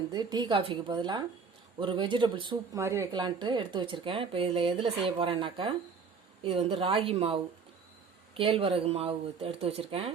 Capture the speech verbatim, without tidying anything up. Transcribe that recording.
வந்து டீ காஃபிக்கு பதிலாக ஒரு வெஜிடபிள் சூப் மாதிரி வைக்கலான்ட்டு எடுத்து வச்சுருக்கேன். இப்போ இதில் எதில் செய்ய போகிறேன்னாக்கா, இது வந்து ராகி மாவு, கேழ்வரகு மாவு எடுத்து வச்சுருக்கேன்.